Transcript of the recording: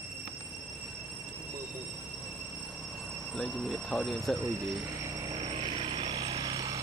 Lấy cho mình thoi đi sợ ôi gì.